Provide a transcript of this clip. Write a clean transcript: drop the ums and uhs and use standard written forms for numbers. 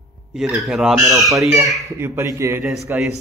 ये देखें राब मेरा ऊपर ही है, ऊपर ही केज है इसका। ये।